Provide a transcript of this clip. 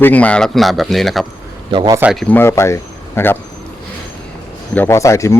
วิ่งมาลักษณะแบบนี้นะครับ เดี๋ยวพอใส่ trimmer ไปนะครับ เดี๋ยวพอใส่ trimmer